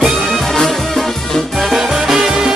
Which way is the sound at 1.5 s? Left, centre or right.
Centre.